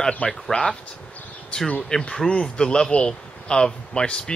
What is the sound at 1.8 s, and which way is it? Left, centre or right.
Speech, centre.